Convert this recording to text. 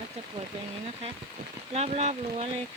จะปลูกอย่างนี้นะคะ รอบๆรั้วเลย